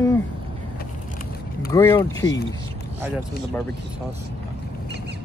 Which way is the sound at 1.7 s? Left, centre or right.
Centre.